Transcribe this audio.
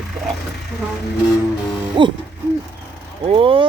อู้ โอ้